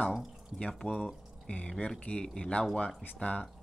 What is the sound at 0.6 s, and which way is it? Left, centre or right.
Speech, centre.